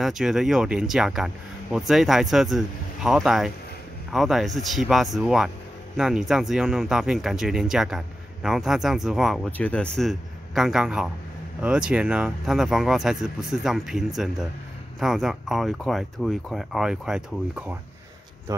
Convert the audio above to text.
家觉得又有廉价感。我这一台车子好歹也是70、80万，那你这样子用那么大片，感觉廉价感。然后它这样子的话，我觉得是刚刚好，而且呢，它的防刮材质不是这样平整的，它有这样凹一块凸一块，凹一块凸一块。对。